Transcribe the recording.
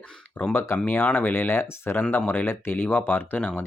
ரொம்ப கம்மியான விலையில் சிறந்த முறையில் தெளிவாக பார்த்து நாங்கள் வந்து.